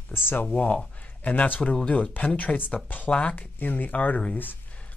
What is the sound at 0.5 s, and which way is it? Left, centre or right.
Speech, left.